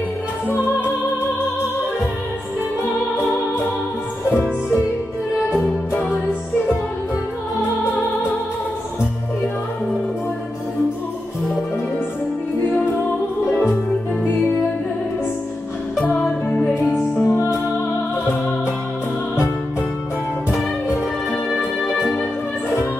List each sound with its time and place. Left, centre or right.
16.0 s music: left
16.9 s music: left